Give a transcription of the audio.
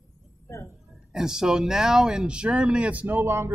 And so now in Germany, it's no longer